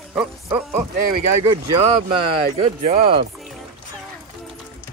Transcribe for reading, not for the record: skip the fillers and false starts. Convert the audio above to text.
Oh, oh, oh, there we go. Good job, mate. Good job.